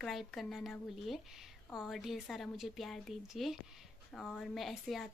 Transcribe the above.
Subscribe करना ना भूलिए और ढेर सारा मुझे प्यार दीजिए। और मैं ऐसे।